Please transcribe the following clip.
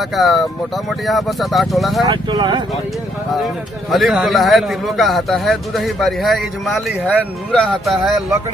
का मोटा मोटी यहाँ पर 7-8 टोला है। 8 टोला है। हलीम टोला है, त्रिलोका आता है, दुधही बारी है, इजमाली है, नूरा आता है, लकड़ी।